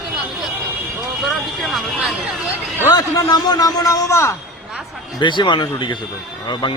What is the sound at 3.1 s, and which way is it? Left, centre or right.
Speech, left.